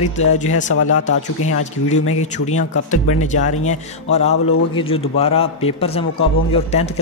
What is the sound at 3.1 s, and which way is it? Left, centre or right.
Speech, left.